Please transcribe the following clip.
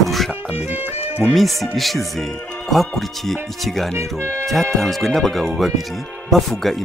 Kurusha Amerika. Mu minsi ishize twakurikiye ikiganiro cyatanzwe n'abagabo babiri bavuga.